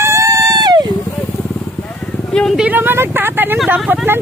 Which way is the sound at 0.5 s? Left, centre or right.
Right.